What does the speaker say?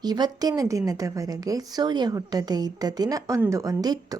ಇವತ್ತಿನ ದಿನದವರೆಗೆ ಸೂರ್ಯ ಹುಟ್ಟದೇ ಇದ್ದ ದಿನ ಒಂದಿತ್ತು.